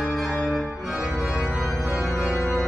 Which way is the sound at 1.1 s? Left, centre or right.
Right.